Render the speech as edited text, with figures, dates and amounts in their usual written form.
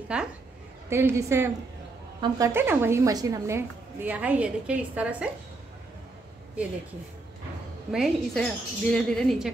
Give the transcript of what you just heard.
का तेल जिसे हम कहते हैं ना, वही मशीन हमने लिया है। ये देखिए इस तरह से, ये देखिए मैं इसे धीरे धीरे नीचे।